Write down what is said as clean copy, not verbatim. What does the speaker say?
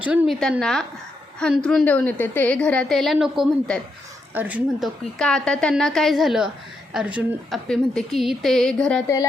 अर्जुन, मी त्यांना हंतरून देऊन येते, ते घरात यायला नको म्हणतात. अर्जुन म्हणतो की का, आता त्यांना काय झालं? अर्जुन, अप्पे म्हणते की ते घरात यायला.